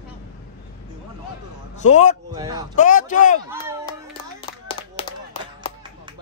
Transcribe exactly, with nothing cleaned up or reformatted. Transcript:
Sút. Tốt Trung.